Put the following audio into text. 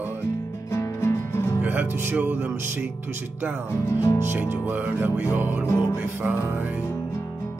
You have to show them a seat to sit down. Change the world and we all will be fine.